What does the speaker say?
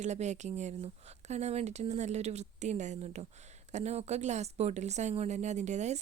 ഉള്ള പാക്കിംഗ് ആയിരുന്നു. കാണാൻ വേണ്ടിയിട്ട് തന്നെ നല്ലൊരു വൃത്തി ഉണ്ടായിരുന്നു കേട്ടോ. കാരണം ഒക്കെ ഗ്ലാസ് ബോട്ടിൽസ് ആയതുകൊണ്ട് തന്നെ അതിന്റേതായ.